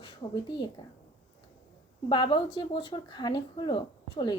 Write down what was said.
সবেতেই একা। বাবাও যে বছর খানেক হলো চলে।